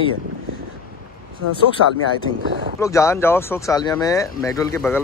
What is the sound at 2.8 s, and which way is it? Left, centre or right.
Speech, centre.